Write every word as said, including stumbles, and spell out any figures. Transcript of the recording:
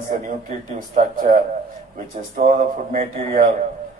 A nutritive structure which store the food material.